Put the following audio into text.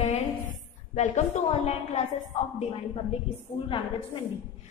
Friends, welcome to online classes of Divine Public School Ramganj Mandi.